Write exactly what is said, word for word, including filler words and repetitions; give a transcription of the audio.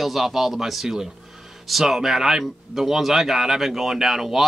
Kills off all the mycelium. So, man, I'm the ones I got, I've been going down and watering.